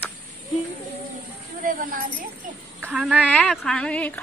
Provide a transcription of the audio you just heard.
चूरे बना दिए। खाना है, खाना ही।